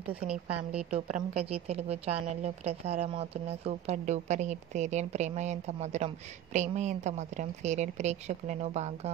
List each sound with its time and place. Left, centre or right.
0.8 s a woman's voice: right